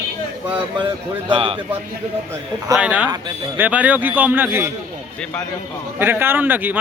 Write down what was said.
মানে খরিদ্দার দিতে পারতেছে না তাই। তাই না? ব্যাপারীও কি কম নাকি? এটা কারণটা কি?